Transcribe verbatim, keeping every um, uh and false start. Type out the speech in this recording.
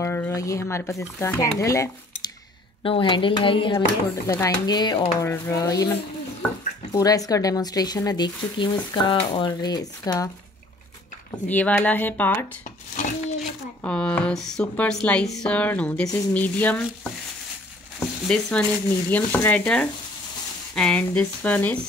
और ये हमारे पास इसका हैंडल है, नो हैंडल है ये, हम इसको लगाएंगे। और ये मैं पूरा इसका डेमोन्स्ट्रेशन मैं देख चुकी हूँ इसका। और इसका ये वाला है पार्ट और super slicer, no this is medium, this one is medium shredder and this one is।